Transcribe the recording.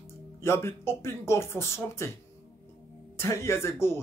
You have been hoping God for something 10 years ago,